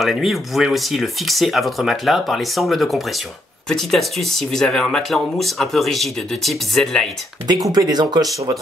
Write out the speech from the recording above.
La nuit, vous pouvez aussi le fixer à votre matelas par les sangles de compression. Petite astuce si vous avez un matelas en mousse un peu rigide de type Z-Lite. Découpez des encoches sur votre